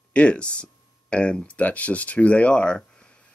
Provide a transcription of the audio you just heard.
is, and that's just who they are.